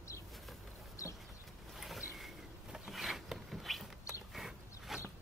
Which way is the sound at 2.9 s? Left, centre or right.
Centre.